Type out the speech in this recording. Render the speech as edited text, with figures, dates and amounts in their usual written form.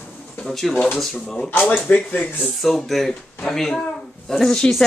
Don't you love this remote? I like big things. It's so big. I mean, that's what she said.